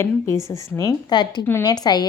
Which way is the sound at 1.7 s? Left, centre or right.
Left.